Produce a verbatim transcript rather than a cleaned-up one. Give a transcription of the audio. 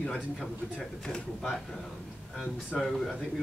You know, I didn't come from a, te- a technical background, and so I think we.